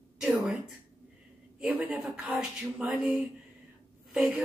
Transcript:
Do it. Even if it costs you money, figure